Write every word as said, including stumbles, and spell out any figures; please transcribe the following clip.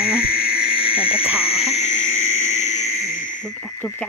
เห็นแต่ขา ลุกจับลุกจับ.